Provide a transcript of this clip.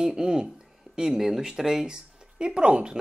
1 e menos 3 e pronto, né?